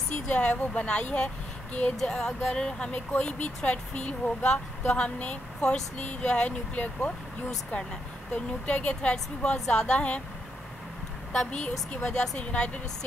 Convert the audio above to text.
जो है वो बनाई है कि अगर हमें कोई भी थ्रेट फील होगा तो हमने फर्स्टली जो है न्यूक्लियर को यूज़ करना है। तो न्यूक्लियर के थ्रेट्स भी बहुत ज़्यादा हैं, तभी उसकी वजह से यूनाइटेड।